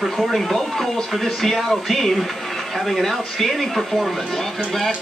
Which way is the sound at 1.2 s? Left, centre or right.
Centre.